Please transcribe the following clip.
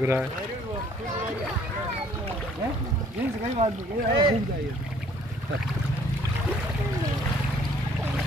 रहा है। कई बात नहीं।